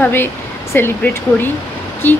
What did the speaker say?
ভাবে সেলিব্রেট করি, কি।